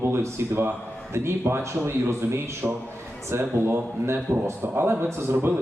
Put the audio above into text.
Були всі 2 дні, бачили і розуміють, що це було непросто. Але ми це зробили.